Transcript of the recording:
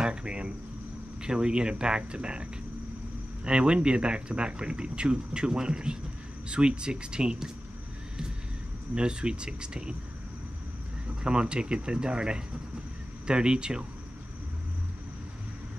Man. Can we get a back-to-back? And it wouldn't be a back-to-back, but it'd be two winners. Sweet 16. No Sweet 16. Come on, ticket the dirty. 32.